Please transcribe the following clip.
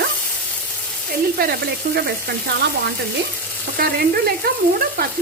వెల్లుల్లిపాయ రెబ్బలు ఎక్కువగా వేసుకోండి, చాలా బాగుంటుంది. ఒక 2 లేక 3 పచ్చి.